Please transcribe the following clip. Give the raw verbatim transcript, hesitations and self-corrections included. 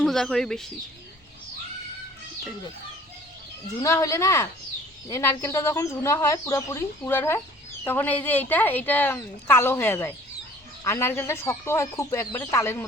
মজা করে বেশি। ঝুনা হলে না, এই নারকেলটা যখন ঝুনা হয়, পুরোপুরি পুরার হয়, তখন এই যে এইটা এইটা কালো হয়ে যায়, আর নারকেলটা শক্ত হয় খুব, একবারে তালের মতো।